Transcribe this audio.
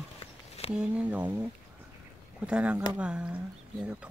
얘는 너무 고단한가 봐. 그래서.